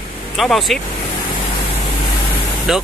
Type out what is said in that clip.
Có bao ship. Được.